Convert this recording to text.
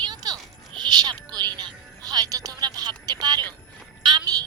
হিসাব করি না। হয়তো তোমরা ভাবতে পারো আমি।